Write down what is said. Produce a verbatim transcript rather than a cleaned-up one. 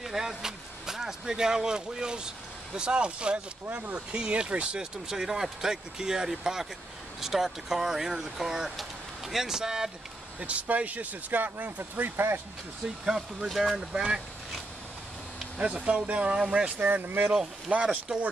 It has the nice big alloy wheels. This also has a perimeter key entry system, so you don't have to take the key out of your pocket to start the car or enter the car. Inside, it's spacious. It's got room for three passengers to seat comfortably there in the back. Has a fold-down armrest there in the middle. A lot of storage.